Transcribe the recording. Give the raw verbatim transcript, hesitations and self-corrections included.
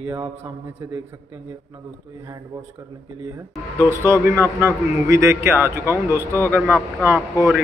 ये आप सामने से देख सकते हैं, ये अपना दोस्तों ये हैंड वॉश करने के लिए है। दोस्तों अभी मैं अपना मूवी देख के आ चुका हूँ। दोस्तों अगर मैं आपका आपको।